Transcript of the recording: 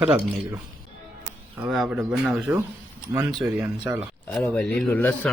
ખરાબ નીકળ્યું. હવે આપણે બનાવશું મંચુરિયન. ચાલો, હાલો ભાઈ, લીલું લસણ.